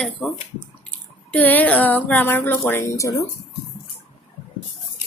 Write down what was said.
দেখো, 2 এর গ্রামারগুলো করে নিই, চলো।